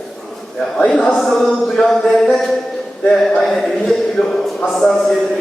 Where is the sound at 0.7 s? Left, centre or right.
Centre.